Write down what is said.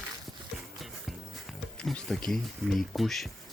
Ось такий мій кущ.